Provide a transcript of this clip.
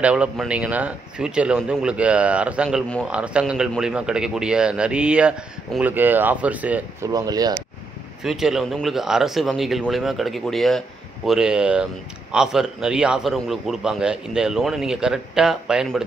Develop பண்ணிங்கன்னா ஃப்யூச்சரில் வந்து உங்களுக்கு அரசாங்கங்கள் மூலிமா கிடைக்கக்கூடிய நிறைய உங்களுக்கு ஆஃபர்ஸு சொல்லுவாங்க இல்லையா, ஃப்யூச்சரில் வந்து உங்களுக்கு அரசு வங்கிகள் மூலிமா கிடைக்கக்கூடிய ஒரு ஆஃபர், நிறைய ஆஃபர் உங்களுக்கு கொடுப்பாங்க. இந்த லோனை நீங்கள் கரெக்டாக பயன்படுத்தி.